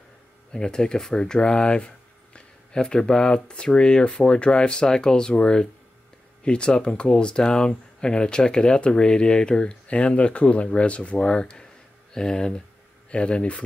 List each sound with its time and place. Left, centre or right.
0.5 s speech: centre